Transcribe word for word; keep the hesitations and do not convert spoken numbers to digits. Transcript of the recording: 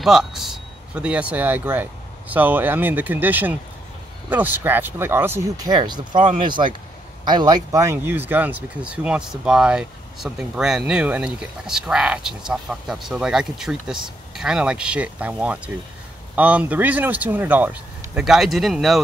Bucks for the S A I Gray. So, I mean, the condition, a little scratch, but like, honestly, who cares? The problem is, like, I like buying used guns because who wants to buy something brand new and then you get like a scratch and it's all fucked up. So like, I could treat this kinda like shit if I want to. Um, the reason it was two hundred dollars, the guy didn't know.